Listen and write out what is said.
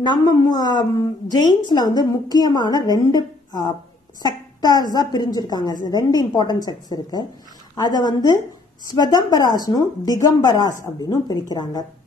நம்ம ஜெயின்ஸ்ல வந்து முக்கியமான ரெண்டு செக்டார்ஸாக பிரிஞ்சிருக்காங்க. ரெண்டு இம்பார்ட்டன்ட் செக்ட்ஸ் இருக்கு. அதை வந்து ஸ்வதம்பராஸ்னும் திகம்பராஸ் அப்படின்னு பிரிக்கிறாங்க.